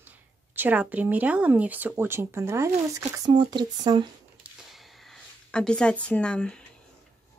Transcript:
Вчера примеряла, мне все очень понравилось, как смотрится. Обязательно.